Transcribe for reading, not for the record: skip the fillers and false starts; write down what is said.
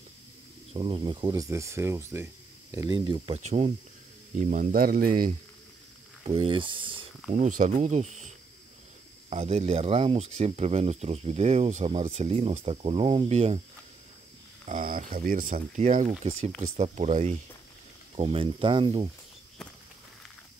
Son los mejores deseos de el Indio Pachón. Y mandarle pues unos saludos a Delia Ramos, que siempre ve nuestros videos, a Marcelino hasta Colombia, a Javier Santiago, que siempre está por ahí comentando.